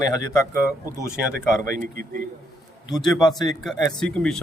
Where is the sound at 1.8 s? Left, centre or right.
Right.